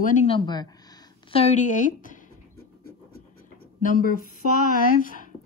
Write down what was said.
Winning number 38, number 5,